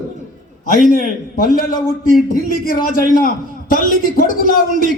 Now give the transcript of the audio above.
అయినే పల్లెలో పుట్టి ఢిల్లీకి రాజైనా తల్లికి కొడుకులా ఉండి.